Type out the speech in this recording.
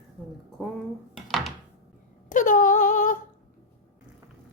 넣고 타다!